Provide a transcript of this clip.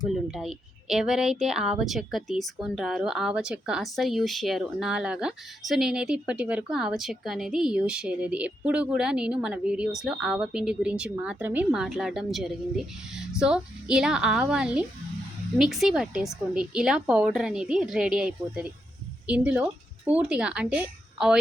ఉంటాయి. ఎవరైతే ఆవ చెక్క తీసుకొని రారో, ఆవ చెక్క అస్సలు యూజ్ చేయరో నాలాగా. సో నేనైతే ఇప్పటి వరకు ఆవ చెక్క అనేది యూజ్ చేయలేదు. ఎప్పుడు కూడా నేను మన వీడియోస్లో ఆవపిండి గురించి మాత్రమే మాట్లాడడం జరిగింది. సో ఇలా ఆవాల్ని మిక్సీ పట్టేసుకోండి. ఇలా పౌడర్ అనేది రెడీ అయిపోతుంది. ఇందులో పూర్తిగా అంటే ఆయిల్.